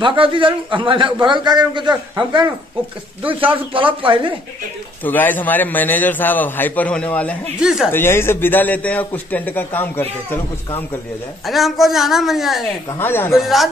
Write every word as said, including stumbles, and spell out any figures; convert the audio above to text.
भगवती जरूर हमारे भगवती का उनके तो हम कहें वो दो साल से पला पहले। तो गाइस हमारे मैनेजर साहब अब हाइपर होने वाले हैं। जी सर। तो यहीं से विदा लेते हैं और कुछ टेंट का काम करते हैं। चलो कुछ काम कर लिया जाए। अरे हमको जाना है। कहाँ जाना? गुजरात।